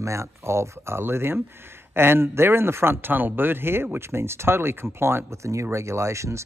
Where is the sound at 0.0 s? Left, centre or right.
Right.